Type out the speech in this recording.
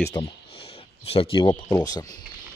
Есть там всякие вопросы.